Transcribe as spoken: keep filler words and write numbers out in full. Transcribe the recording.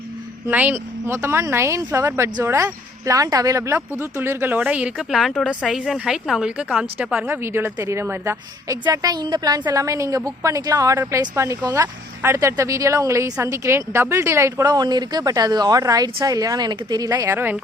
Nine மொத்தமாக nine flower பட்ஸோட plant அவைலபிளாக புது துளிர்களோட இருக்குது. பிளான்ட்டோட size and height நான் உங்களுக்கு காமிச்சிட்டே பாருங்கள், வீடியோவில் தெரிகிற மாதிரி தான். எக்ஸாக்டாக இந்த பிளான்ட்ஸ் எல்லாமே நீங்கள் புக் பண்ணிக்கலாம், ஆர்டர் ப்ளேஸ் பண்ணிக்கோங்க. அடுத்தடுத்த வீடியோவில் உங்களை சந்திக்கிறேன். டபுள் டிலைட் கூட ஒன்று இருக்குது, பட் அது ஆர்டர் ஆயிடுச்சா இல்லையான்னு எனக்கு தெரியல. யாரோ.